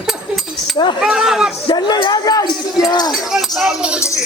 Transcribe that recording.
என்ன ஏங்க அடிக்கிறீங்க?